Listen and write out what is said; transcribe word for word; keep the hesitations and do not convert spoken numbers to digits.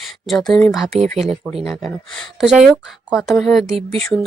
যতই আমি ভাপিয়ে ফেলে করি না কেন। তো যাই হোক, কর্তামশাই দিব্যি সুন্দর।